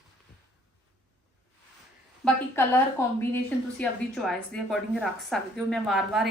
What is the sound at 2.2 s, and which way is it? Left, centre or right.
A woman's voice, centre.